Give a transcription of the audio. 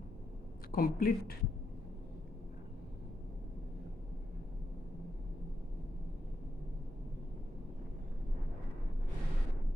Complete.